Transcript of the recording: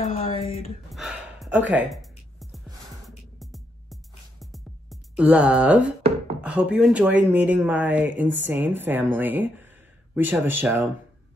Died. Okay. Love. I hope you enjoyed meeting my insane family. We should have a show.